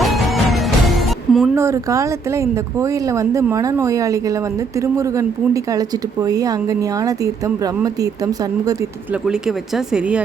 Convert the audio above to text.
முன்னொரு காலத்தில் இந்த கோயிலில் வந்து மனநோயாளிகளை வந்து திருமுருகன் பூண்டிக்கு அழைச்சிட்டு போய் அங்கே ஞான தீர்த்தம், பிரம்ம தீர்த்தம், சண்முக தீர்த்தத்தில் குளிக்க வச்சா சரியா.